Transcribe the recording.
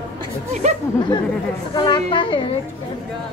Sekolah apa ya?